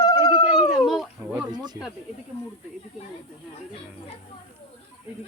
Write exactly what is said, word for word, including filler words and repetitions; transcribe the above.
এদিকে এদিকে হাওয়া দিচ্ছে। মোড়টা দে, এদিকে মুড় দে, এদিকে মুড় দে, হ্যাঁ, এদিকে।